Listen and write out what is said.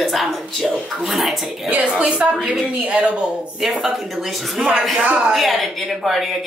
I'm a joke when I take edibles. Yes, please stop giving me edibles. They're fucking delicious. My God. We had a dinner party, I